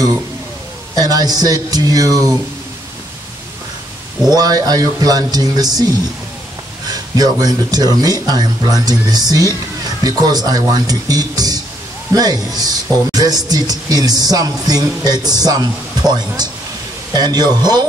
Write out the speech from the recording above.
And I said to you, why are you planting the seed? You are going to tell me, I am planting the seed because I want to eat maize, or invest it in something at some point. And your whole